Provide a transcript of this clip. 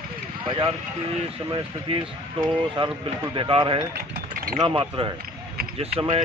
बाजार की समय स्थिति तो सर बिल्कुल बेकार है, ना मात्र है। जिस समय।